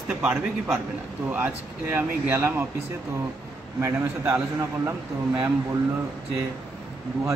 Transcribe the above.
পারবে কি পারবে না। তো আজকে আমি গেলাম অফিসে, তো ম্যাডামের সাথে আলোচনা করলাম। তো ম্যাম বলল যে 2000।